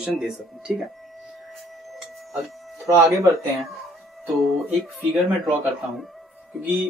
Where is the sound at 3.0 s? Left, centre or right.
Right.